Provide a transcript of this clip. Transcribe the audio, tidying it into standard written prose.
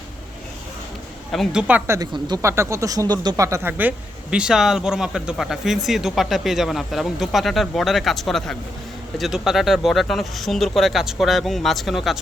এবং দোপাট্টা দেখুন, দোপাট্টা কত সুন্দর দোপাট্টা থাকবে, বিশাল বড় মাপের দোপাট্টা, ফেন্সি দোপাট্টা পেয়ে যাবেন আপনারা। এবং দোপাট্টাটার বর্ডারে কাজ করা থাকবে। এই যে দোপাট্টাটার বর্ডারটা অনেক সুন্দর করে কাজ করা এবং মাঝখানেও কাজ।